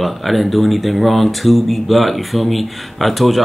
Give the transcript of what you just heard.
I didn't do anything wrong to be blocked, you feel me? I told y'all.